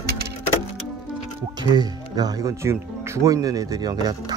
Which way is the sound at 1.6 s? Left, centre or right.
Centre.